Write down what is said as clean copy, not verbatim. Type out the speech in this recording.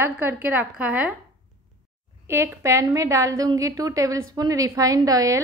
अलग करके रखा है। एक पैन में डाल दूंगी 2 tablespoon refined oil.